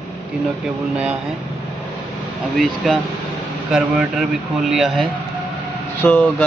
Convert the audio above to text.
तीनों केबल नया है। अभी इसका कार्बोरेटर भी खोल लिया है। सो।